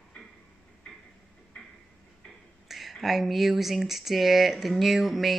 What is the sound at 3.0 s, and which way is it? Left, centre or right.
Speech, centre.